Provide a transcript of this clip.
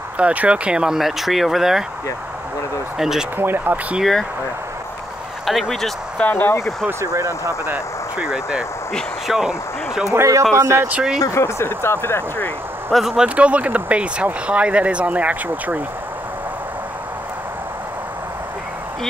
Trail cam on that tree over there. Yeah, one of those. And just point it up here. Oh, yeah. I think we just found out. You could post it right on top of that tree right there. Show them. Show them way up on that tree. We're posted at the top of that tree. Let's go look at the base, how high that is on the actual tree.